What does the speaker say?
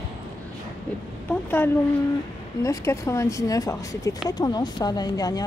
Les pantalons 9,99 €. Alors c'était très tendance ça l'année dernière.